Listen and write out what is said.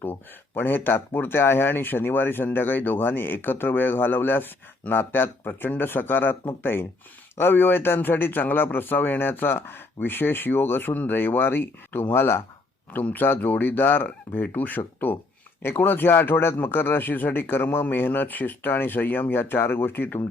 पण हे तात्पुरते आहे आणि शनिवारी संध्याकाळी दोघांनी एकत्र वेळ घालवल्यास नात्यात प्रचंड सकारात्मकता येईल. अविवाहितांसाठी चांगला प्रस्ताव येण्याचा विशेष योग असून रविवारी तुम्हाला तुमचा जोडीदार भेटू शकतो. एकूणच या आठवड्यात मकर राशीसाठी कर्म, मेहनत, शिस्त आणि संयम ह्या चार गोष्टी.